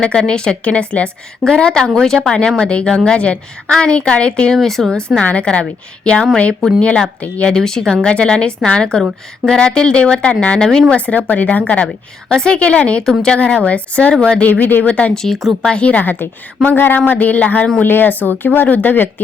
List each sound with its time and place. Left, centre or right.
0.0 s a woman's voice: centre
4.5 s speech: centre
5.2 s a woman's voice: left
6.5 s speech: centre
6.8 s a woman's voice: centre
7.5 s speech: centre; by 11.6 s left
12.3 s a woman's voice: centre
15.1 s a woman's voice: centre; by 16.1 s left
16.6 s a woman's voice: left